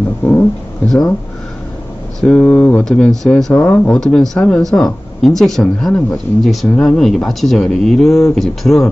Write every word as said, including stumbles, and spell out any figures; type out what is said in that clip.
하고 그래서 쑥 advance해서 advance 하면서 injection을 하는 거죠. Injection을 하면 이게 마취제가 이렇게 지금 들어갑니다.